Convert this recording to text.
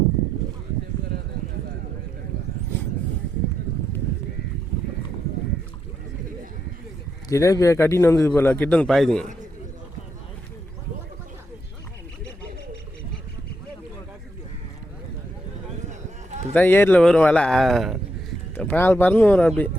ஜிலேபியை கட்டின்னு வந்தது போல் கிட்ட வந்து பாயுதுங்க. இப்படி தான் ஏரியில் வரும் வலை, பால் பறந்து வரும் அப்படி.